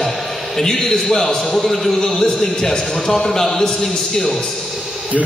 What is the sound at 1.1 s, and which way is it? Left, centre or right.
Speech, centre.